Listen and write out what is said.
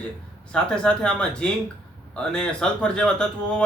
સાથે સાથે આમાં ઝીંક અને સલ્ફર જેવા તત્વો.